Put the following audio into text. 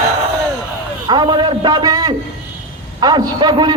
আমাদের দাবি আশফাকুল।